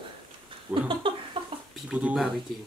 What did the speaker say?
뭐야? 비비디 바비디.